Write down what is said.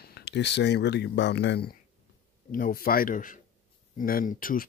This ain't really about nothing, no fighter, nothing too.